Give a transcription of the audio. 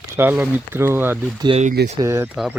ચાલો મિત્રો, આ દૂધી આવી ગઈ છે તો આપણે.